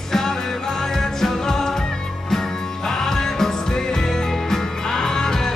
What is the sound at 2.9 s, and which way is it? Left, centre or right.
Music, centre.